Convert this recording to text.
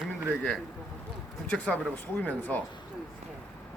주민들에게 국책사업이라고 속이면서.